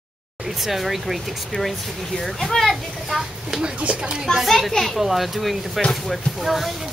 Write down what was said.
It's a very great experience to be here. See that people are doing the best work for.